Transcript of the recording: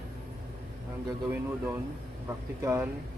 Ang gagawin mo doon, practical.